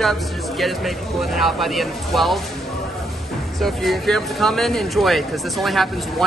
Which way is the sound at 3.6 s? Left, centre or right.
Centre.